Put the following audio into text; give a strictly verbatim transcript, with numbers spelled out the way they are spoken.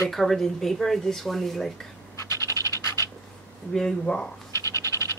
They're covered in paper. This one is like really raw.